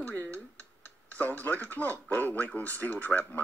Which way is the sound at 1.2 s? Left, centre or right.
Left.